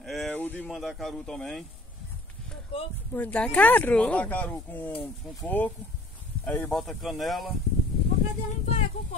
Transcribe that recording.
É o de mandacaru também. Mandacaru? Mandacaru com coco. Aí bota canela. Cadê um vai com coco?